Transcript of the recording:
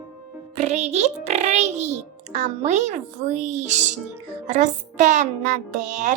Привіт, привіт! А ми вишні, ростем на дереві.